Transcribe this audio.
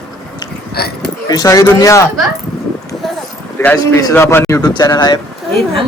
प्रिशा की दुनिया. गाईस, प्रिशाचा पण युट्यूब चॅनल आहे.